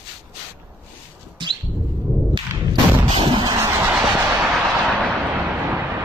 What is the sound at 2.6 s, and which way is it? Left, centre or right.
Artillery fire, right.